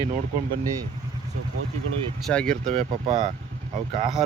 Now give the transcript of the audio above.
ನೋಡ್ಕೊಂಡು ಬನ್ನಿ. ಸೊ ಕೋತಿಗಳು ಹೆಚ್ಚಾಗಿರ್ತವೆ ಪಾಪ, ಅವಕ್ಕೆ ಆಹಾರ.